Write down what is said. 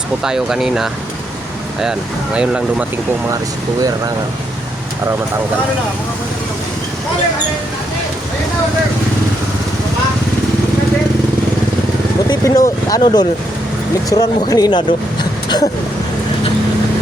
Po tayo kanina. Ayan, ngayon lang dumating po mga rescuer na para matanggal. Buti ano dol, lecturean mo kanina do.